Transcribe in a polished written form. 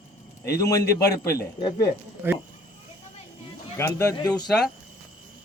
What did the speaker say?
ಐದು ಮಂದಿ ಬರ್ರಿ ಪೈಲೆ. ಗಂಧದ ದಿವಸ.